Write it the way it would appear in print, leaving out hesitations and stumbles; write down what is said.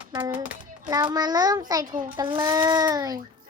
เรามาเริ่มใส่ถุงกันเลย